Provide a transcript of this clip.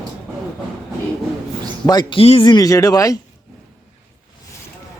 ভাই কি জিনিস এটা ভাই?